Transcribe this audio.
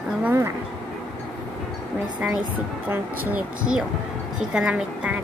Então, vamos lá. Começar nesse pontinho aqui, ó. Fica na metade.